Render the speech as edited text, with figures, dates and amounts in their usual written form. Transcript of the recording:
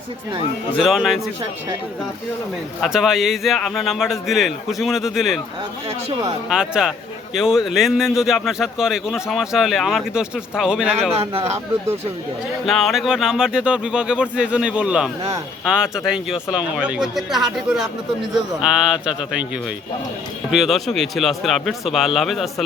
69। 0196। আচ্ছা ভাই, এই যে আপনার নাম্বারটা দিলেন, খুশি মনে তো দিলেন। 100 বার। আচ্ছা, কেউ লেনদেন যদি আপনার সাথে করে, কোনো সমস্যা হলে আমার কি দোষ টোষ হবে না? না না, আপনার দোষ হবে কেন? না, অনেকবার নাম্বার দিয়ে তো বিপদে পড়ছি, এই জন্যই বললাম। না। আচ্ছা, thank you, আসসালামু আলাইকুম। প্রত্যেকটা হাটে করে আপনি তো নিজেও জানেন। আচ্ছা, thank you ভাই। প্রিয় দর্শক, এই ছিল আজকের আপডেট। সো আল্লাহ হাফেজ, আসসালাম।